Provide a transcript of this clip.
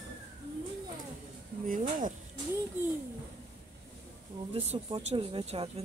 Miller. Ovde su počeli već advent.